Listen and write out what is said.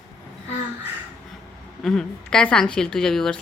हा. काय सांगशील तुझ्या व्ह्युअर्स?